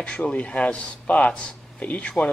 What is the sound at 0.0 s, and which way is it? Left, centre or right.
Speech, left.